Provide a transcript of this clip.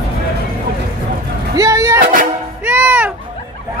Yeah, yeah, yeah.